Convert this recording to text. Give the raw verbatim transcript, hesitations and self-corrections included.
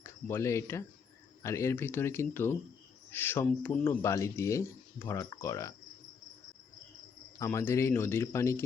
বলে এটা। আর এর ভিতরে কিন্তু সম্পূর্ণ বালি দিয়ে ভরাট করা। আমাদের এই নদীর পানি।